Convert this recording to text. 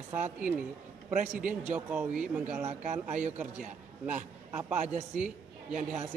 Saat ini Presiden Jokowi menggalakkan Ayo Kerja. Nah, apa aja sih yang dihasilkan?